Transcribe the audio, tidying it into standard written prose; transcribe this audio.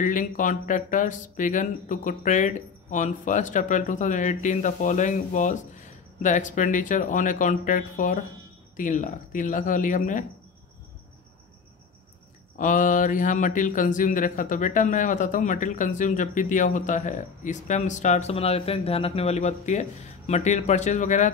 Building contractors began to trade on 1 April 2018. The following was the expenditure on a contract for 3 lakh. 3 lakh का लिया हमने और यहाँ material consume दे रखा। तो बेटा मैं बताता हूँ, मटेरियल कंज्यूम जब भी दिया होता है, इस पर हम स्टार से बना देते हैं, ध्यान रखने वाली बात होती है। मटेरियल परचेज वगैरह।